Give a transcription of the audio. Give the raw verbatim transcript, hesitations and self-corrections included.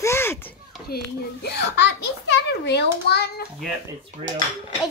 That? Um, is that a real one? Yep, it's real.